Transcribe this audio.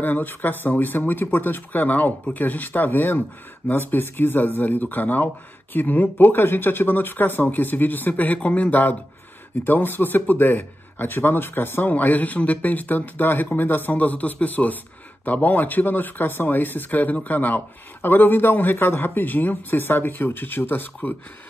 A notificação. Isso é muito importante para o canal, porque a gente está vendo nas pesquisas ali do canal que pouca gente ativa a notificação, que esse vídeo sempre é recomendado. Então, se você puder ativar a notificação, aí a gente não depende tanto da recomendação das outras pessoas, tá bom? Ativa a notificação aí, se inscreve no canal. Agora eu vim dar um recado rapidinho. Vocês sabem que o Titio tá